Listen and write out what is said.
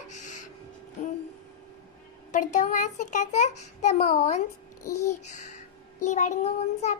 Per tornar a casa de maons i li van començar.